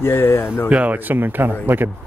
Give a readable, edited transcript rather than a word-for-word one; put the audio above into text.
Yeah. No. Yeah, like something kind of like a.